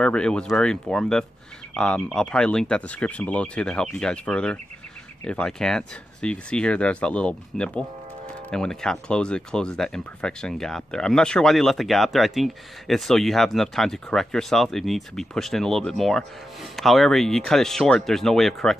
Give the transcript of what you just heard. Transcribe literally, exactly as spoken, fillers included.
It was very informative. Um, I'll probably link that description below too to help you guys further if I can't. So you can see here there's that little nipple, and when the cap closes, it closes that imperfection gap there. I'm not sure why they left the gap there. I think it's so you have enough time to correct yourself. It needs to be pushed in a little bit more. However, you cut it short, there's no way of correcting.